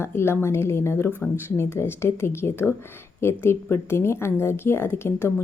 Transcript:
ಇಲ್ಲ ಮನೇಲಿ ಏನಾದರೂ ಫಂಕ್ಷನ್ ಇದ್ದರೆ ಅಷ್ಟೇ ತೆಗಿಯೋದು, ಎತ್ತಿಟ್ಬಿಡ್ತೀನಿ. ಹಂಗಾಗಿ ಅದಕ್ಕಿಂತ.